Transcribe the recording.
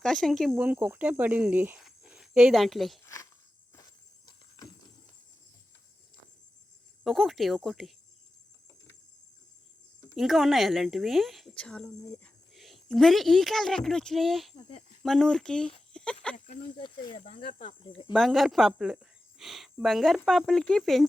ఆకాశంకి భూమికి ఒకటే పడింది. ఏ దాంట్లో ఒక్కొక్కటి ఒక్కొక్కటి. ఇంకా ఉన్నాయి అలాంటివి? చాలా ఉన్నాయి. మరి ఈ కలర్ ఎక్కడ వచ్చినాయి మన ఊరికి? ఎక్కడి నుంచి వచ్చాయి బంగారు పాపలు ఇవి. బంగారు పాపలు, బంగారు పాపలకి పెంచి.